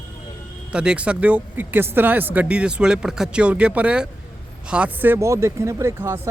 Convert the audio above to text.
تاں دیکھ سکدے ہو کہ کس طرح اس گڈی دے اس ویلے پرخچے اڑ گئے، پر حادثے بہت دیکھے نیں، پر اک حادثہ۔